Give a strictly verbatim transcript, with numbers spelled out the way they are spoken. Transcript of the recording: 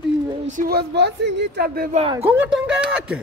She was bossing it at the back. Kwa matanga yake.